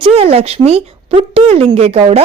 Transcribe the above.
Vijayalakshmi, Puttilingegowda.